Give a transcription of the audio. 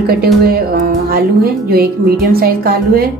कटे हुए आलू है, जो एक मीडियम साइज का आलू है।